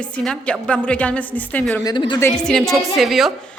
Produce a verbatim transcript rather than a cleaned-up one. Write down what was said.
Sinem, ben buraya gelmesini istemiyorum dedi. Müdür de Elif Sinem çok seviyor.